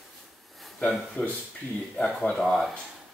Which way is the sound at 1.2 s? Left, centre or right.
Left.